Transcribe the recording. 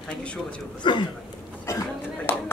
Thank you so much यो उपस्थितिका लागि।